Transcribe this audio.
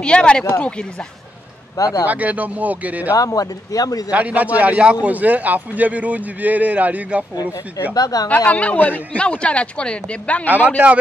Yebale kutuukiriza. Bagenda omwogerera. Talina kye yali akoze, afunye birungi byereere, alinga full figure. Embaga nga Mawu kyali akikoleredde ebbanga. Abadde.